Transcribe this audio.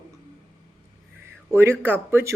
ഒരു കപ്പ്.